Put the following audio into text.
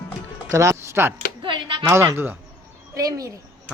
चला स्टार्ट. नाव सांग तुझं. प्रेम हिरे.